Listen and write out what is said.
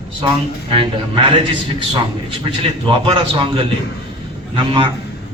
Song and Marriage Is Fix song, especially ದ್ವಾಪರ ಸಾಂಗಲ್ಲಿ ನಮ್ಮ.